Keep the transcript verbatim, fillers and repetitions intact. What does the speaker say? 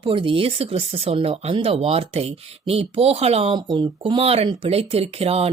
அப்பொழுது இயேசு கிறிஸ்து சொன்ன அந்த வார்த்தை, நீ போகலாம், உன் குமாரன் பிழைத்திருக்கிறான்.